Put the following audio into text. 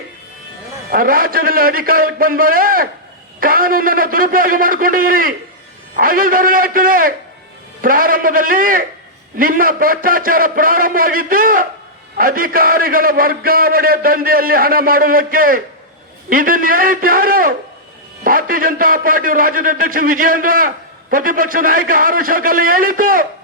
ರಾಜ್ಯದಲ್ಲಿ ಅಧಿಕಾರಕ್ಕೆ ಬಂದ ಮೇಲೆ ಕಾನೂನನ್ನು ದುರುಪಯೋಗ ಮಾಡಿಕೊಂಡಿದ್ದೀರಿ. ಅಗಲ್ದರವೇ ಆಗ್ತದೆ. ಪ್ರಾರಂಭದಲ್ಲಿ ನಿಮ್ಮ ಭ್ರಷ್ಟಾಚಾರ ಪ್ರಾರಂಭವಾಗಿದ್ದು ಅಧಿಕಾರಿಗಳ ವರ್ಗಾವಣೆ ದಂಧೆಯಲ್ಲಿ ಹಣ ಮಾಡುವುದಕ್ಕೆ. ಇದನ್ನು ಹೇಳಿದ್ದು ಯಾರು? ಭಾರತೀಯ ಜನತಾ ಪಾರ್ಟಿ ರಾಜ್ಯದ ಅಧ್ಯಕ್ಷ ವಿಜಯೇಂದ್ರ, ಪ್ರತಿಪಕ್ಷ ನಾಯಕ ಆರ್ ಅಶೋಕ್ ಅಲ್ಲಿ ಹೇಳಿದ್ದು.